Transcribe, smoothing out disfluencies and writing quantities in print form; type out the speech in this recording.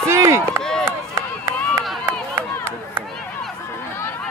Sí.